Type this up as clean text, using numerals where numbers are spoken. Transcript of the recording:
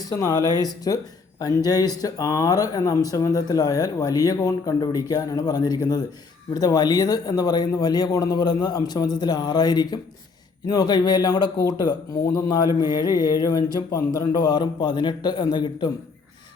4:5:6 എന്ന അംശബന്ധത്തിലായാൽ വലിയ കോൺ കണ്ടുപിടിക്കാനാണ് പറഞ്ഞിരിക്കുന്നത്. ഇവിടുത്തെ വലിയത് എന്ന് പറയുന്ന വലിയ കോണെന്ന് പറയുന്നത് അംശബന്ധത്തിൽ 6 ആയിരിക്കും. ഇനി നോക്കാം, ഇവയെല്ലാം കൂടെ കൂട്ടുക. 3 4 7, 7 5 12 6 18 എന്ന് കിട്ടും.